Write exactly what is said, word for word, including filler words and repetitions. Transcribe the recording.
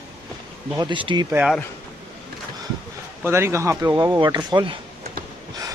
बहुत स्टीप है यार, पता नहीं कहाँ पे होगा वो वाटरफॉल।